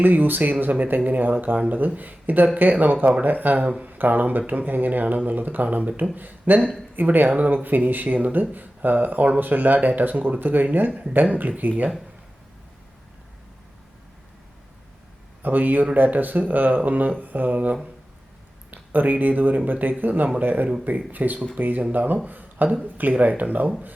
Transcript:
Use ചെയ്യുന്ന സമയത്ത് എങ്ങനെയാണ് കാണേണ്ടത്, ഇതൊക്കെ നമുക്കവിടെ കാണാൻ പറ്റും, എങ്ങനെയാണെന്നുള്ളത് കാണാൻ പറ്റും. Then ഇവിടെയാണ് നമുക്ക് ഫിനിഷ് ചെയ്യുന്നത്. ഓൾമോസ്റ്റ് എല്ലാ ഡാറ്റാസും കൊടുത്തു കഴിഞ്ഞാൽ ഡൺ ക്ലിക്ക് ചെയ്യുക. അപ്പോൾ ഈ ഒരു ഡാറ്റാസ് ഒന്ന് റീഡ് ചെയ്ത് വരുമ്പോഴത്തേക്ക് നമ്മുടെ ഒരു ഫേസ്ബുക്ക് പേജ് എന്താണോ അത് ക്ലിയർ ആയിട്ടുണ്ടാവും.